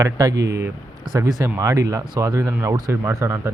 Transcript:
ಕರೆಕ್ಟಾಗಿ ಸರ್ವಿಸೇ ಮಾಡಿಲ್ಲ. ಸೊ ಅದರಿಂದ ನಾನು ಔಟ್ಸೈಡ್ ಮಾಡಿಸೋಣ ಅಂತ.